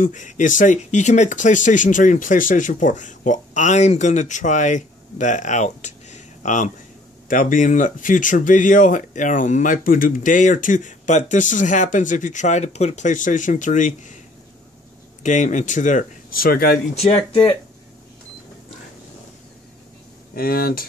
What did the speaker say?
Is say you can make PlayStation 3 and PlayStation 4. Well, I'm going to try that out. That'll be in the future video. I don't know, might be a day or two. But this is what happens if you try to put a PlayStation 3 game into there. So I got to eject it. And